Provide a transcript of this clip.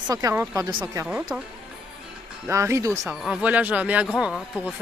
140 par 240. Hein. Un rideau ça, un voilage, mais un grand, hein, pour